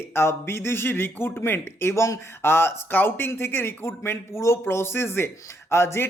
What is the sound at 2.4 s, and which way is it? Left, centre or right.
A man's voice, left.